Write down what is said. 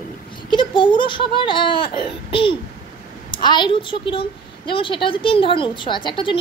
কিন্তু পৌরসভার আয়ের উৎস কীরকম? যেমন সেটা হচ্ছে তিন ধরনের উৎস আছে। একটা হচ্ছে